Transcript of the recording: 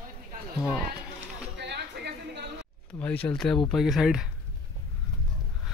हाँ तो भाई चलते हैं अब ऊपर की साइड।